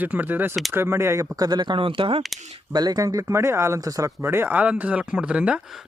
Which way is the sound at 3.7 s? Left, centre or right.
Right.